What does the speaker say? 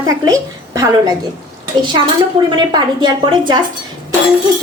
থাকলেই ভালো লাগে। এই সামান্য পরিমাণে পানি দেওয়ার পরে জাস্ট 3 থেকে